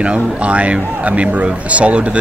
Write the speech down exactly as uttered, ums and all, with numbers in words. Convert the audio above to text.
You know, I'm a member of the solo division.